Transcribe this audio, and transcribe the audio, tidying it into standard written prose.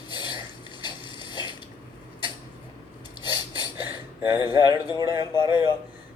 ഞാൻ എല്ലാവരുടെ കൂടെ ഞാൻ പറയുക.